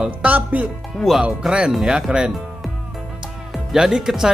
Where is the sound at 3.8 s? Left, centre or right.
Centre.